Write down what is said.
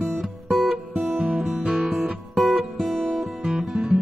(no speech)